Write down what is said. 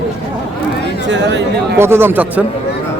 কত দাম চাচ্ছেন?